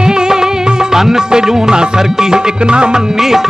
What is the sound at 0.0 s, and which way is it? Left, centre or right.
Music, centre.